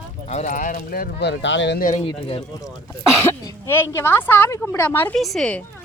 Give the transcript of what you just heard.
அவர் 1000 பிள்ளையார் இருப்பார். காலையிலேருந்து இறங்கிட்டு இருக்காரு. ஏ இங்க வா, சாமி கும்பிட மருதீசு.